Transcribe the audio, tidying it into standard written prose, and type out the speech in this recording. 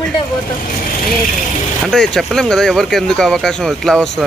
అంటే చెప్పలేం కదా ఎవరికి ఎందుకు అవకాశం ఎట్లా వస్తుంది.